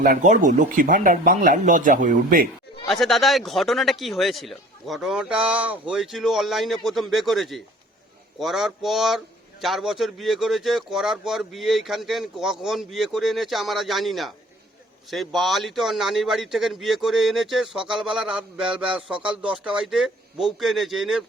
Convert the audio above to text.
গর্ব, লক্ষ্মী ভান্ডার বাংলার লজ্জা হয়ে উঠবে। আচ্ছা দাদা, এই ঘটনাটা কি হয়েছিল? ঘটনাটা হয়েছিল, অনলাইনে প্রথম বিয়ে করেছে, করার পর 4 বছর বিয়ে করেছে, করার পর বিয়ে এখান থেকে কখন বিয়ে করে এনেছে আমরা জানি না। সেই বালিতে ওর নানির বাড়ি থেকে বিয়ে করে এনেছে। সকালবেলা রাত সকাল 10টা বাজতে বউকে এনেছে, এনে।